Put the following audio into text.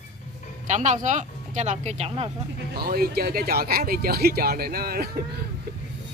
Chỏng đầu xuống, cho Lộc kêu chỏng đầu xuống. Thôi chơi cái trò khác đi, chơi cái trò này nó.